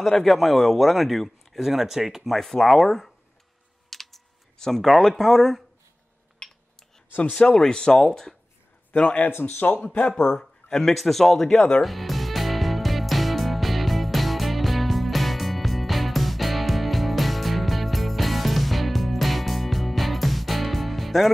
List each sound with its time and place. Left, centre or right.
0.0 s speech: centre
3.9 s computer keyboard: centre
7.1 s speech: left
7.3 s speech: centre
8.9 s speech: left
9.3 s speech: left
10.1 s speech: centre
11.8 s music: centre